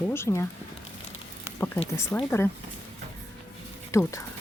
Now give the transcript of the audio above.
Положення, пакети, слайдери. Тут.